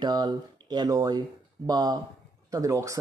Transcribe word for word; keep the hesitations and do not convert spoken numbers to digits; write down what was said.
Metal, alloy বা তাদের oxide.